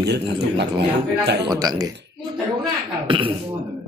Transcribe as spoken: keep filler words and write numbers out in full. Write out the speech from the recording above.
Otak nggih.